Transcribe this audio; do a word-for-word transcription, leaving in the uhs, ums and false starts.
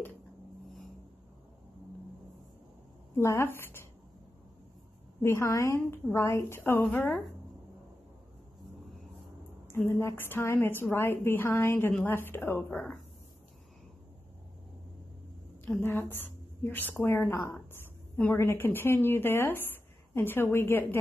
Left, behind, right, over. And the next time it's right behind and left over. And that's your square knots. And we're gonna continue this until we get